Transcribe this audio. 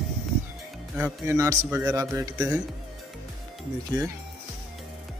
यहाँ पे नर्स वगैरह बैठते हैं, देखिए।